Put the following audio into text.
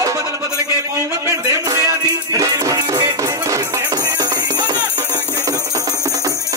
بدل بدل کے پاؤں میں پنڈ دے منڈیاں دی ریل بنا کے جاؤں میں پنڈ دے منڈیاں دی۔